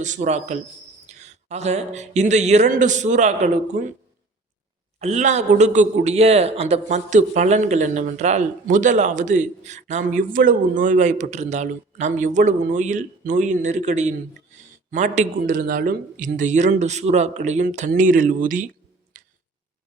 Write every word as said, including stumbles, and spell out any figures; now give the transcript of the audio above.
சூறாக்கள். ஆக இந்த இரண்டு சூறாக்களுக்கும் அல்லாஹ் கொடுக்கக்கூடிய அந்த பத்து பலன்கள் என்னவென்றால், முதலாவது, நாம் எவ்வளவு நோய்வாய்ப்பட்டிருந்தாலும், நாம் எவ்வளவு நோயில் நோயின் நெருக்கடியின் மாட்டிக்கொண்டிருந்தாலும் இந்த இரண்டு சூறாக்களையும் தண்ணீரில் ஊதி.